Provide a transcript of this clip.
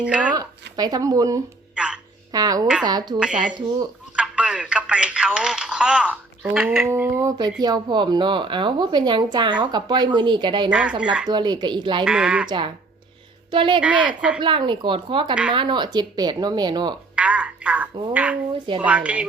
เนาะไปทำบุญ จ้ะ ค่ะโอ้สาธุสาธุ ทับเบิกก็ไปเขาข้อ โอ้ไปเที่ยวพร้อมเนาะเอาบ่เป็นหยังจ้าเฮากับปล่อยมื้อนี้ก็ได้เนาะสำหรับตัวเลขก็อีกหลายมื้ออยู่จ้าตัวเลขแม่ครบล่างนี่กอดคอกันมาเนาะ78เนาะแม่เนาะ ค่ะค่ะ โอ้เสียดายหลาย